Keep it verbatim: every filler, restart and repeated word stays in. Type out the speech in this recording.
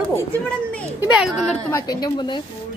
ഈ ബാഗൊക്കെ നിർത്ത് മറ്റേ മുമ്പ്.